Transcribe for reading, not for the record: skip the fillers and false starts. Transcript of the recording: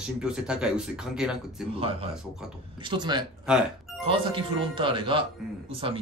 信憑性高い薄い関係なく全部出そうかと。一つ目、はい。川崎フロンターレが宇佐美。